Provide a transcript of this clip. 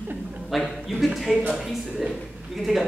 Like, you could take a piece of it, you could take a